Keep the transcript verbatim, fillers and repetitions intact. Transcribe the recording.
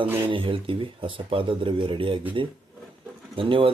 ಏನೇ ಹೇಳ್ತೀವಿ, ಆ ಪಾದದ್ರವ್ಯ ರೆಡಿಯಾಗಿದೆ. ಧನ್ಯವಾದ.